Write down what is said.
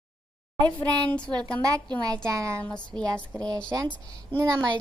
Hi friends, welcome back to my channel Musfiya's Creations. ഇന്ന് നമ്മൾ